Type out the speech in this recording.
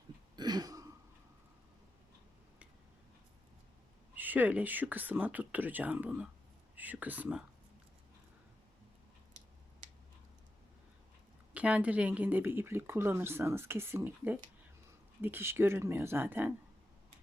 Şöyle şu kısma tutturacağım bunu. Şu kısma. Kendi renginde bir iplik kullanırsanız kesinlikle dikiş görünmüyor zaten.